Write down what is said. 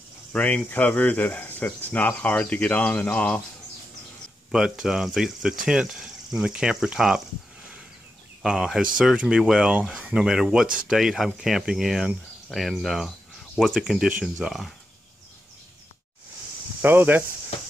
Rain cover that's not hard to get on and off. But the tent and the Campertop has served me well, no matter what state I'm camping in and what the conditions are. So that's